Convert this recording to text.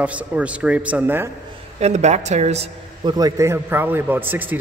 Or scrapes on that. And the back tires look like they have probably about 60